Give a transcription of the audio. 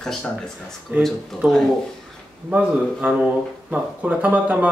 化したんですか、そこをちょっと。まずこれはたまたま。